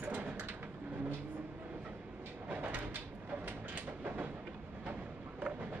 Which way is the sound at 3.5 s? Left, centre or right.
Right.